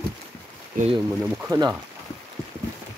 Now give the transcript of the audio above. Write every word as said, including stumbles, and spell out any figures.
예, 이거 뭐 너무 크나?